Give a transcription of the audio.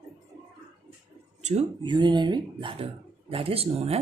To urinary bladder, that is known as.